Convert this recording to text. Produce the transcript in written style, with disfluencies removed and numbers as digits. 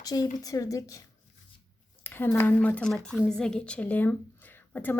Türkçeyi bitirdik. Hemen matematiğimize geçelim.